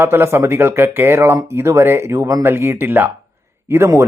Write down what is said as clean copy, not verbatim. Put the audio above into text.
സമിതികൾക്ക് കേരളം ഇതുവരെ രൂപം നൽകിയിട്ടില്ല. ഇതുമൂലം.